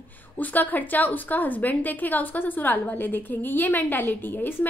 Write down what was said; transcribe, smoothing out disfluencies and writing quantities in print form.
उसका खर्चा उसका हस्बैंड देखेगा, उसका ससुराल वाले देखेंगे। ये मेंटेलिटी है। इस।